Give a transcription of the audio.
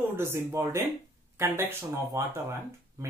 Is involved in conduction of water and